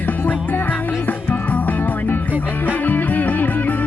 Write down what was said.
หัวใจ ก็อ่อนทุกที